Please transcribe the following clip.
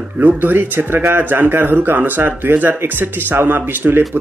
लोकधोरी क्षेत्रका जानकारहरूका अनुसार 2061 सालमा विष्णुले।